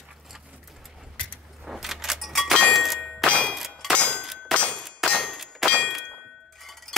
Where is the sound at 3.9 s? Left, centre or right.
Centre.